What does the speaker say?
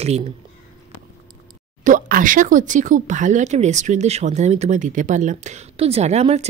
Clean. তো আশা করছি খুব ভালো একটা রেস্টুরেন্টের সন্ধান আমি তোমায় দিতে পারলাম। তো যারা আমার